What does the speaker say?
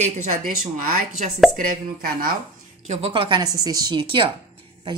Já deixa um like, já se inscreve no canal, que eu vou colocar nessa cestinha aqui, ó, pra